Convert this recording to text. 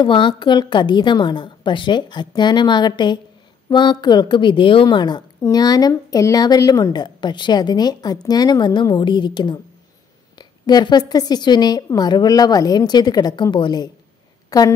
വാക്കുകൾക്കതീതമാണ്, പക്ഷേ അജ്ഞാനമാകട്ടെ വാക്കുകൾക്ക് വിധേയവുമാണ്. ജ്ഞാനം എല്ലാവരിലുമുണ്ട്, പക്ഷെ അതിനെ അജ്ഞാനം വന്ന് മൂടിയിരിക്കുന്നു. ഗർഭസ്ഥ ശിശുവിനെ മറുപിള്ള വലയം ചെയ്ത് കിടക്കും പോലെ.